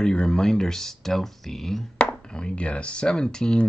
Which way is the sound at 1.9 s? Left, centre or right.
Left.